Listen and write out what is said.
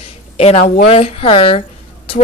And I wore her.